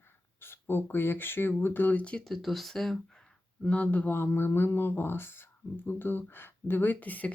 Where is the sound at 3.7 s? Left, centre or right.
Left.